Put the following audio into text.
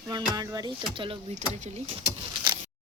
আমার মার বাড়ি। তো চলো ভিতরে চলি।